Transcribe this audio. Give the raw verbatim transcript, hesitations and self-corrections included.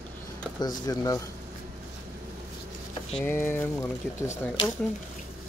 That's good enough. And I'm gonna get this thing open.